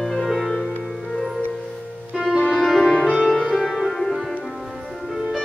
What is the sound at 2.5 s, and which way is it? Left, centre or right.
Music, centre.